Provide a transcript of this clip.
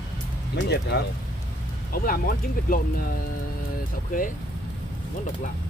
Bánh vịt hả? Ông làm món trứng vịt lộn xào khế, món độc lạ.